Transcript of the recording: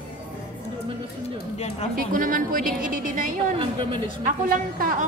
Hindi man rason yun. Hindi ko naman pwedeng i-deny yun. Anger management. Ako lang tao.